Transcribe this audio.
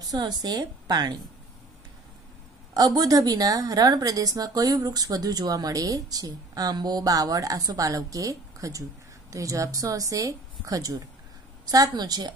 શું આવશે? પાણી. અબુધાબીના રણ પ્રદેશમાં કયું વૃક્ષ વધુ જોવા મળે છે? આંબો, બાવળ, આસોપાલવ કે ખજૂર? તો એ જવાબ શું આવશે? ખજૂર. સાતમું છે.